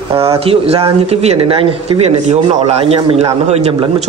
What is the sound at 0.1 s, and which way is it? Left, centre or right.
Speech, centre.